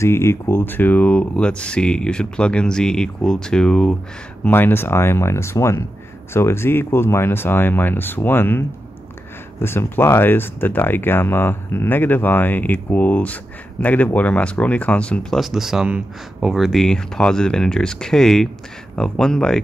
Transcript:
Z equal to, let's see, you should plug in z equal to minus I minus 1. So if z equals minus I minus 1, this implies that digamma negative I equals negative Euler-Mascheroni constant plus the sum over the positive integers k of 1 by